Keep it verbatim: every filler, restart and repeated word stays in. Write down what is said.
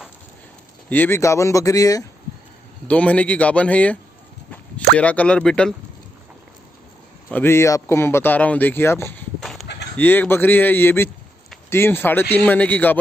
ये भी गाबन बकरी है, दो महीने की गाबन है ये, शेरा कलर बीटल। अभी आपको मैं बता रहा हूँ, देखिए आप। ये एक बकरी है, ये भी तीन साढ़े तीन महीने की गाबन।